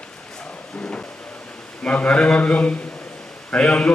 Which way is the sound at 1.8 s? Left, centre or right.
Left.